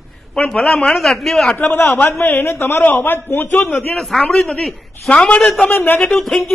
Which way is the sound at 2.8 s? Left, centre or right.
Left.